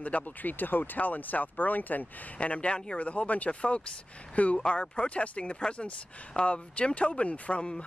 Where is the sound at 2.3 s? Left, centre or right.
Left.